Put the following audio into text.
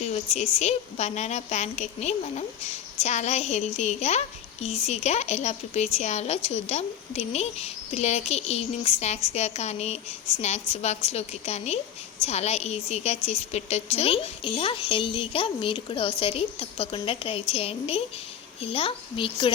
వచ్చేసి banana pan కేక్ని మనం చాలా హెల్తీగా ఈజీగా ఎలా ప్రిపేర్ చేయాలో చూద్దాం. దీన్ని పిల్లలకి ఈవినింగ్ స్నాక్స్గా కానీ స్నాక్స్ బాక్స్లోకి కానీ చాలా ఈజీగా చేసి పెట్టొచ్చు. ఇలా హెల్తీగా మీరు కూడా ఒకసారి తప్పకుండా ట్రై చేయండి. ఇలా మీకు కూడా.